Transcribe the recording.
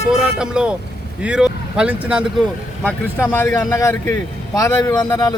పోరాటంలో ఈరోజు ఫలించినందుకు మా కృష్ణ మాదిగ అన్నగారికి పాదాభివందనాలు.